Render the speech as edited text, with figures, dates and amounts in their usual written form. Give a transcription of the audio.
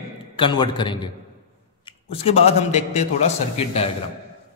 Convert करेंगे। उसके बाद हम देखते हैं थोड़ा सर्किट डायग्राम।